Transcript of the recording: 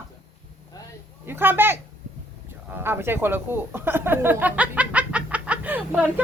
You come back. อ้าวไม่ใช่คนละคู่ เหมือนกัน.